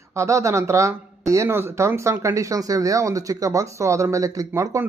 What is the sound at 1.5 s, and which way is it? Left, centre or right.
Speech, right.